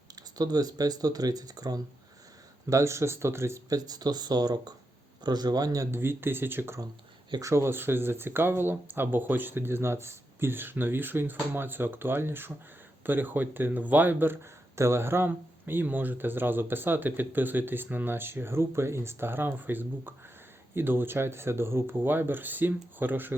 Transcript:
125-130 крон. Далі 135-140. Проживання 2000 крон. Якщо вас щось зацікавило або хочете дізнатися більш новішу інформацію, актуальнішу, переходьте на Viber, Telegram і можете зразу писати, підписуйтесь на наші групи Instagram, Facebook і долучайтеся до групи Viber. Всім хороших.